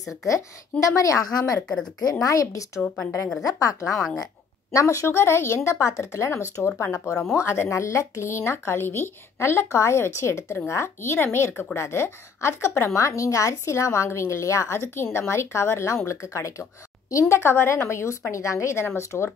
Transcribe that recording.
இருக்குது. இந்த மாதிரி ஆகாமல் இருக்கிறதுக்கு நான் எப்படி ஸ்டோர் பண்ணுறேங்கிறத பார்க்கலாம் வாங்க. நம்ம சுகரை எந்த பாத்திரத்தில் நம்ம ஸ்டோர் பண்ண போகிறோமோ அதை நல்லா க்ளீனாக கழுவி நல்லா காய வச்சு எடுத்துருங்க. ஈரமே இருக்கக்கூடாது. அதுக்கப்புறமா நீங்கள் அரிசிலாம் வாங்குவீங்க இல்லையா, அதுக்கு இந்த மாதிரி கவர்லாம் உங்களுக்கு கிடைக்கும். இந்த கவரை நம்ம யூஸ் பண்ணி தாங்க இதை நம்ம ஸ்டோர்.